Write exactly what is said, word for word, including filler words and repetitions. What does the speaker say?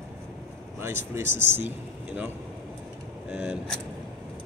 Nice place to see, you know, and.